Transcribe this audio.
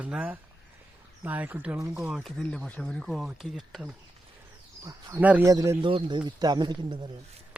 അല്ല, നായ്ക്കുട്ടികളൊന്നും കോവയ്ക്കുന്നില്ല, പക്ഷെ അവന് കോവയ്ക്ക് ഇഷ്ടമാണ്. അവനറിയാം അതിലെന്തോ ഉണ്ട്, വിറ്റാമിനൊക്കെ ഉണ്ടെന്നറിയാം.